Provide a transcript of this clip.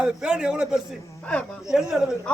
அது பேன் எவ்வளவு பெருசு, எள்ள அளவு.